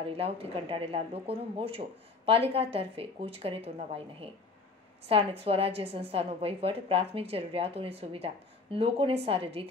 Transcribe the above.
લીલાઓથી કંટાળેલા લોકોનો મોરચો પાલિકા તરફે કૂચ કરે તો નવાઈ નહીં. સ્થાનિક સ્વરાજ્ય સંસ્થાનો વહીવટ પ્રાથમિક જરૂરિયાતોની સુવિધા લોકોને સારી રીતે.